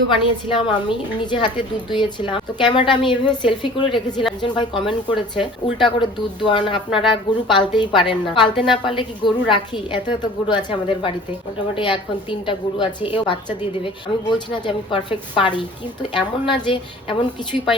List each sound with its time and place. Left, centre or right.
0.5 s a woman's voice: left